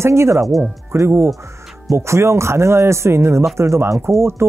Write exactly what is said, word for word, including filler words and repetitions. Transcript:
생기더라고. 그리고 뭐 구현 가능할 수 있는 음악들도 많고 또.